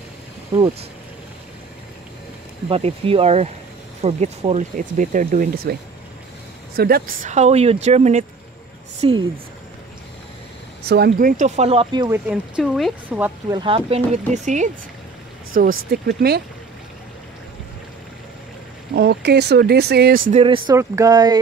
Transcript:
roots. But if you are forgetful, it's better doing this way. So that's how you germinate seeds. So I'm going to follow up you within 2 weeks what will happen with the seeds. So stick with me. Okay, so this is the result, guys.